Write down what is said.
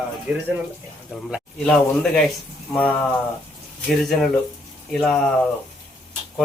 గిరిజనులు ఇలా ఉంది గైస్. మా గిరిజనులు ఇలా.